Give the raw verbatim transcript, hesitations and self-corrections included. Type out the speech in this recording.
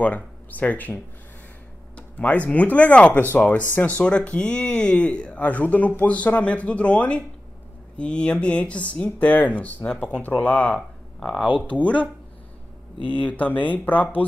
Agora, certinho. Mas muito legal, pessoal. Esse sensor aqui ajuda no posicionamento do drone em ambientes internos, né, para controlar a altura e também para